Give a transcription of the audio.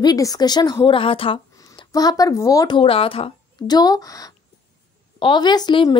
भी डिस्कशन हो रहा था, वहाँ पर वोट हो रहा था, जो ऑब्वियसली।